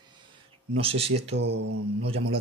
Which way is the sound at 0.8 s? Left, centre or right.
Centre.